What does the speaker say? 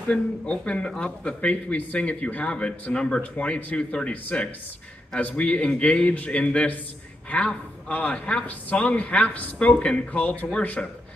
Open up the Faith We Sing, if you have it, to number 2236 as we engage in this half sung, half spoken call to worship.